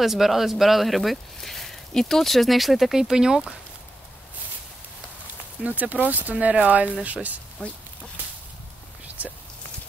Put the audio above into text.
Збирали, збирали гриби. І тут ще знайшли такий пеньок. Ну це просто нереальне щось. Ой. Що це?